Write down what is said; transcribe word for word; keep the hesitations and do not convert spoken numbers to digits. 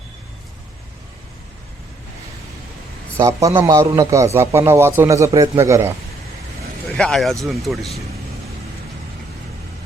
सापांना मारू नका, सापांना वाचवण्याचा प्रयत्न करा. आहे अजून थोडीशी.